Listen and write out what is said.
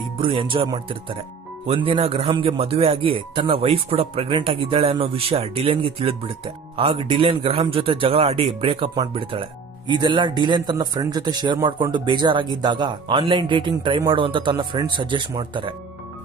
ಇಬ್ರು ಎಂಜಾಯ್ ಮಾಡ್ತಿರ್ತಾರೆ. ಒಂದಿನ ಗ್ರಹಂಗೆ ಮದುವೆ ಆಗಿ ತನ್ನ ವೈಫ್ ಕೂಡ ಪ್ರೆಗ್ನೆಂಟ್ ಆಗಿದ್ದಾಳೆ ಅನ್ನೋ ವಿಷಯ ಡಿಲೆನ್ಗೆ ತಿಳಿದ್ ಬಿಡುತ್ತೆ. ಆಗ ಡಿಲೆನ್ ಗ್ರಹಂ ಜೊತೆ ಜಗಳ ಆಡಿ ಬ್ರೇಕಪ್ ಮಾಡ್ಬಿಡ್ತಾಳೆ. ಇದೆಲ್ಲ ಡಿಲೆನ್ ತನ್ನ ಫ್ರೆಂಡ್ ಜೊತೆ ಶೇರ್ ಮಾಡ್ಕೊಂಡು ಬೇಜಾರಾಗಿದ್ದಾಗ online dating try ಮಾಡುವಂತ ತನ್ನ ಫ್ರೆಂಡ್ ಸಜೆಸ್ಟ್ ಮಾಡ್ತಾರೆ.